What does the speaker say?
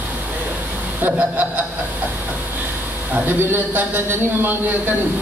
Ha, dia bila time-time ni memang dia akan.